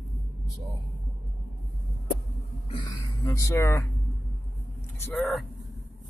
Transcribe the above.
So, that's Sarah. Sarah.